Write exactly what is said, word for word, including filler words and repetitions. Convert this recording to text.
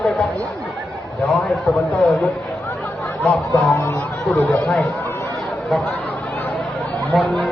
เลยครับ เดี๋ยวให้โปรโมเตอร์ยุทธ มอบซองผู้ดูเดือดให้ ครับ มน